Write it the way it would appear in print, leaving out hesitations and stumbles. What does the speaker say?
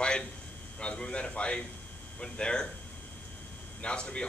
When I was moving that, if I went there, now it's going to be